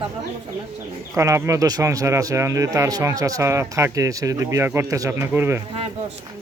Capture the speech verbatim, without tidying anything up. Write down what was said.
আমার কোনো সমস্যা নেই। কারণ আপনার তো সংসার আছে, এখন যদি তার সংসার ছাড়া থাকে, সে যদি বিয়া করতে চায়, আপনি করবেন? হ্যাঁ, বস।